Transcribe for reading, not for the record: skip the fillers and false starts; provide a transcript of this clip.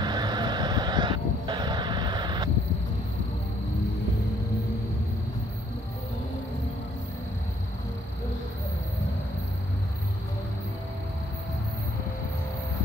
(no speech)